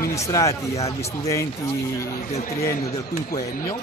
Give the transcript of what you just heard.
Amministrati agli studenti del triennio e del quinquennio.